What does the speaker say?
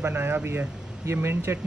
बनाया भी है। ये मिंट चटनी।